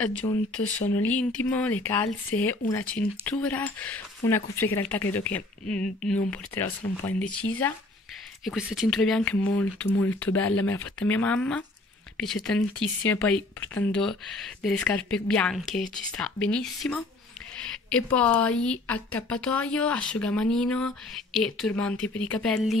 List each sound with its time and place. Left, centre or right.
1.0 s a woman's voice: centre